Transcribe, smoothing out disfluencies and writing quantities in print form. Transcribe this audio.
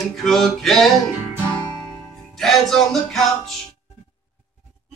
Cooking, and Dad's on the couch.